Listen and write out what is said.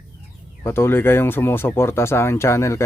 Patuloy kayong sumusuporta sa aking channel.